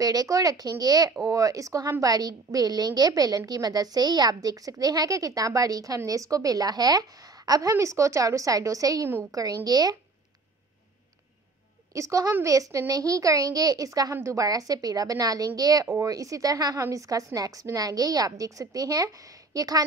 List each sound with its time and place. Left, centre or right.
0.0 s a woman's voice: right
7.7 s a woman's voice: right
11.9 s a woman's voice: right